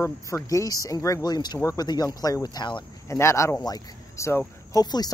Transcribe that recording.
For Gase and Gregg Williams to work with a young player with talent, and that I don't like. So hopefully.